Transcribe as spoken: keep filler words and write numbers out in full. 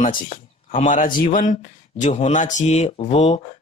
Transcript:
चाहिए। हमारा जीवन जो होना चाहिए वो।